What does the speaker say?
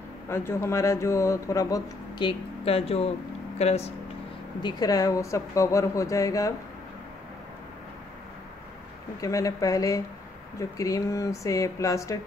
और जो हमारा जो थोड़ा बहुत केक का जो क्रस्ट दिख रहा है वो सब कवर हो जाएगा, क्योंकि मैंने पहले जो क्रीम से प्लास्टर।